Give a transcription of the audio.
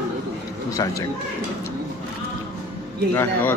好晒淨。嚟攞個。